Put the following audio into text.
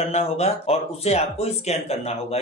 करना होगा और उसे आपको स्कैन करना होगा।